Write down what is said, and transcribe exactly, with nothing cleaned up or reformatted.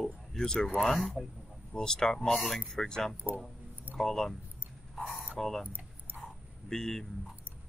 User one will start modeling, for example, column, column, beam.